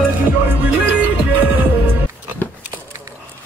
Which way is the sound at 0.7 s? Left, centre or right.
Right.